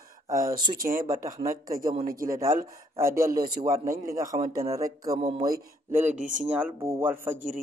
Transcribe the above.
Soutien ba tax nag jamono jile daal delloo si waat nañ li nga xamante ne rek moom mooy lële di signal bu Walfadjri.